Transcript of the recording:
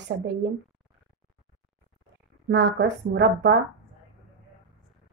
70 ناقص مربع.